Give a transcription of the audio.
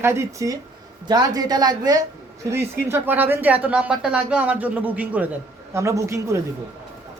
দিচ্ছি, যার যেটা লাগবে শুধু স্ক্রিনশট পাঠাবেন যে এত নাম্বারটা লাগবে আমার জন্য বুকিং করে দেন, আমরা বুকিং করে দিব।